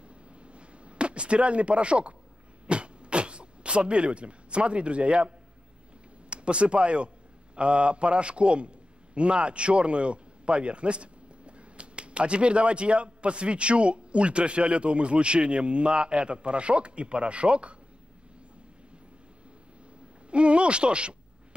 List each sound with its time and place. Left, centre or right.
0.1 s a sound: right
6.3 s a man's voice: right
20.2 s speech: right